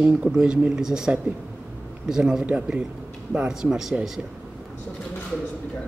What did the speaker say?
5, 2017, 19 de abril, ba artes marsiais sira.